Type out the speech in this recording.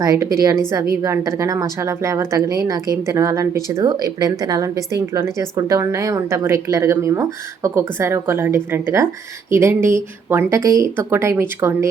బయట బిర్యానీస్ అవి ఇవి అంటారు కానీ ఆ మసాలా ఫ్లేవర్ తగిలి నాకేం తినాలనిపించదు. ఎప్పుడైనా తినాలనిపిస్తే ఇంట్లోనే చేసుకుంటూ ఉంటాము రెగ్యులర్గా మేము. ఒక్కొక్కసారి ఒక్కోలా డిఫరెంట్గా. ఇదండి వంటకి తక్కువ టైం ఇచ్చుకోండి.